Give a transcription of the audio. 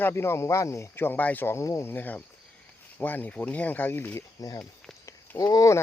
ครับพี่น้องหมู่บ้านนี่ช่วงบ่าย2 โมงนะครับ ว่านนี่ฝนแห้งคักอีหลีนะครับ โอ้